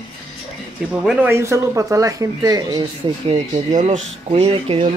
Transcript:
Y pues bueno, ahí un saludo para toda la gente, que Dios los cuide, que Dios